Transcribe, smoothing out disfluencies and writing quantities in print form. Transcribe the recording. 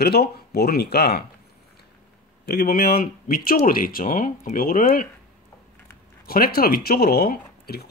그래도 모르니까 여기 보면 위쪽으로 돼 있죠. 그럼 요거를 커넥터가 위쪽으로 이렇게.